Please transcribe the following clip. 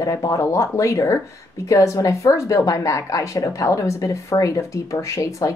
That I bought a lot later, because when I first built my MAC eyeshadow palette, I was a bit afraid of deeper shades like